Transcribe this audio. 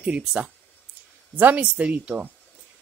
Psa. Zamislite vi to.